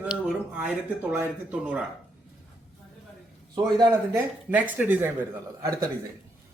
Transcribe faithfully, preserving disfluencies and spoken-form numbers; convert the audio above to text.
വെറും ആയിരത്തി തൊള്ളായിരത്തി തൊണ്ണൂറാണ്. സോ ഇതാണ് അതിന്റെ നെക്സ്റ്റ് ഡിസൈൻ വരുന്നുള്ളത്. അടുത്ത ഡിസൈൻ.